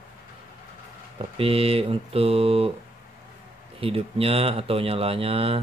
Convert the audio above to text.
Tapi untuk hidupnya atau nyalanya